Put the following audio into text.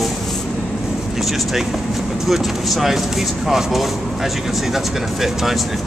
Is just take a good sized piece of cardboard. As you can see, that's going to fit nicely.